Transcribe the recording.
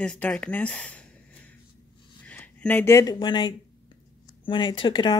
This darkness. And I did, when I took it off.